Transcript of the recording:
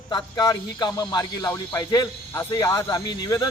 तात्काळ ही कामं मार्गी लावली पाहिजे, असे आज आम्ही निवेदन.